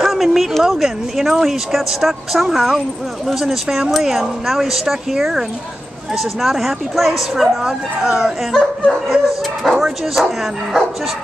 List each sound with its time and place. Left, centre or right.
0.0 s speech: centre
6.4 s speech: centre